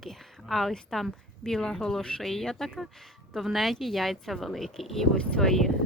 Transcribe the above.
А ось там біла голошия така, то в неї яйця великі. І ось цієї.